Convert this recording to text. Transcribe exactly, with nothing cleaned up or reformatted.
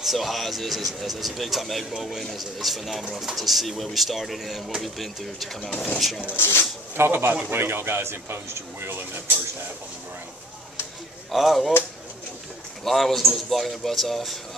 So high as this, as, as, as a big-time Egg Bowl win, is, is phenomenal to see where we started and what we've been through to come out and finish strong like this. Talk about the way y'all guys imposed your will in that first half on the ground. All right, well, line was, was blocking their butts off.